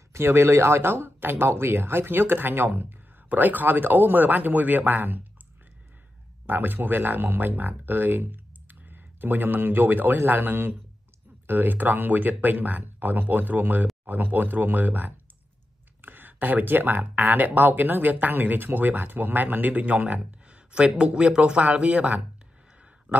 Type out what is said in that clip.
ភ្ញៀវវាលុយឲ្យទៅចាញ់បោកវាហើយភ្ញៀវគិតថាខ្ញុំព្រោះអី call វីដេអូមើលបានជាមួយវាបានបាទបើឈ្មោះវាឡើងមកមិញបាទអើយជាមួយខ្ញុំនឹងយកវីដេអូនេះឡើងនឹងអេក្រង់មួយទៀតពេញបាទឲ្យបងប្អូនស្រួលមើលឲ្យបងប្អូនស្រួលមើលបាទតែបញ្ជាក់បាទអាអ្នកបោកគេហ្នឹងវាតាំងនេះឈ្មោះវាបាទឈ្មោះម៉ែតម៉ានីដូចខ្ញុំដែរ Facebook វា profile វាបាទ។